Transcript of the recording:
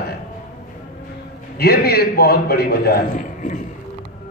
है। ये भी एक बहुत बड़ी वजह है।